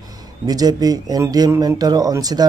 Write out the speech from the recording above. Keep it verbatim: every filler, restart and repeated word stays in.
BJP NDA ମେଣ୍ଟର ଅଂଶୀଦାର।